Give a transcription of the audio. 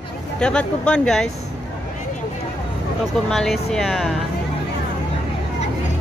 Dapat kupon guys. Toko Malaysia.